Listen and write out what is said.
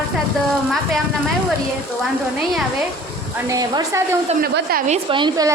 વરસાદ માપે આમનામ આવ્યો રહીએ તો વાંધો નહીં આવે. અને વરસાદે હું તમને બતાવીશ, પણ એની પહેલાં.